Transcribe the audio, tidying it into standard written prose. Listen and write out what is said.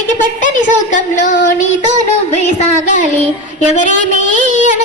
పట్టని శోకంలో నీతో నువ్వే సాగాలి. ఎవరేమీ.